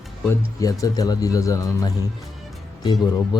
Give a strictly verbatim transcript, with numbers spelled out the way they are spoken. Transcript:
पद याचं त्याला दिलं जाणार नाही, ते बरोबर.